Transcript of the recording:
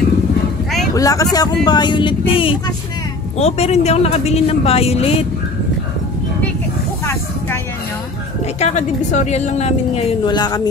Wala kasi akong violet eh. Bukas na. Oo, pero hindi ako nakabili ng violet. Hindi, bukas kaya nyo? Ay, kakadivisoria lang namin ngayon. Wala kami.